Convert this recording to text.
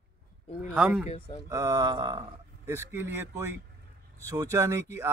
हम इसके लिए कोई सोचा नहीं कि।